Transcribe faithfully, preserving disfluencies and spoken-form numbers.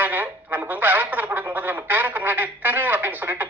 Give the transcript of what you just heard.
நமக்கு வந்து அழைப்புதல் கொடுக்கும்போது நம்ம பேருக்கு முன்னாடி திரு அப்படின்னு சொல்லிட்டு.